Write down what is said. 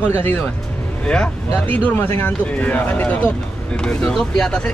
Kalau dikasih itu, Mas? Ya? Nggak tidur, Mas, yang ngantuk. Iya. Kan ditutup. Ditutup, di atasnya.